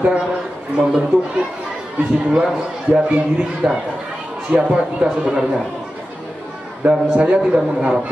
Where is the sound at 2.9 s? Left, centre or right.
Right.